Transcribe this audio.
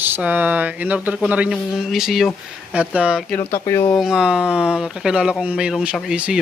In-order ko na rin yung ECU at kinontak ko yung kakilala kong mayroong siyang ECU.